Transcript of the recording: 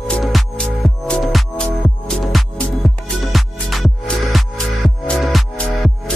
(no speech)